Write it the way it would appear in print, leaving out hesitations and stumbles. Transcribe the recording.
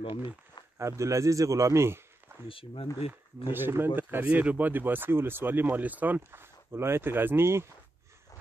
عبدالعزیز غلامی، نشیمند قریه رباط باسی، ولسوالی مالستان، ولایت غزنی.